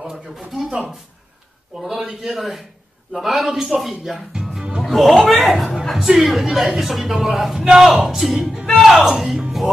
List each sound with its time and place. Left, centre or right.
0.0 s a sound: centre
0.7 s speech: right
1.8 s a man's voice: centre
4.6 s music: centre
4.8 s a man's voice: centre
8.6 s music: centre
9.0 s speech: centre